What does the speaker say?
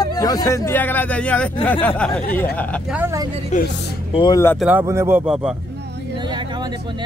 Yo sentía que la tenía dentro todavía. Hola, te la vas a poner vos, papá. No, ya acaban de poner.